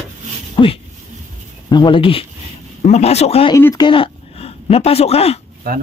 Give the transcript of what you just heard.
Uy. Nawala lagi. Mapasok ka, init kay na. Napasok ka.